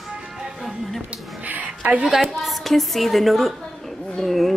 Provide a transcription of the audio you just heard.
As you guys can see, the noodle.